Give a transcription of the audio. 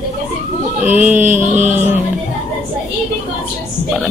Eh. Para.